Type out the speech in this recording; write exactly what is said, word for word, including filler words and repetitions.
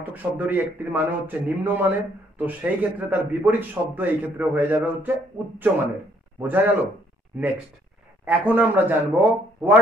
শব্দটি একটির মানে হচ্ছে নিম্নমানের, তো সেই ক্ষেত্রে তার বিপরীত শব্দ এই ক্ষেত্রে হয়ে যাবে হচ্ছে উচ্চমানের। বোঝা গেল? নেক্সট, এখন আমরা জানবো হোয়াট.